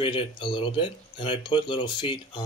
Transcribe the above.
It a little bit, and I put little feet on.